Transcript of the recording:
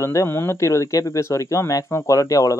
320 kbps வரைக்கும் maximum quality அவ்வளோதான்.